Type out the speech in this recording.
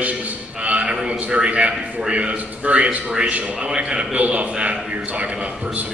Everyone's very happy for you. It's very inspirational. I want to kind of build off that. We were talking about perseverance.